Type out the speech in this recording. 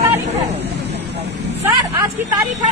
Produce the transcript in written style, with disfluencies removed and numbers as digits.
तारीख है सर, आज की तारीख है।